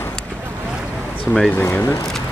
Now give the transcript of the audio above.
It's amazing, isn't it?